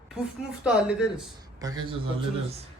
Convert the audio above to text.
Puf muf da hallederiz. Bakacağız, hallederiz.